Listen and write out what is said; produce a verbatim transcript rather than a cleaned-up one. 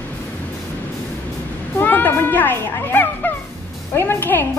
ทุกคนแต่มันใหญ่อะอันเนี้ย เฮ้ยมันแข็ง